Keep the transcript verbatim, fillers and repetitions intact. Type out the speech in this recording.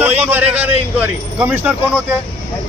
कोण होते? करेगा नहीं इंक्वायरी. कमिशनर कोण होते?